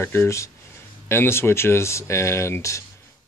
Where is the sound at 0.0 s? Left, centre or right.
Left.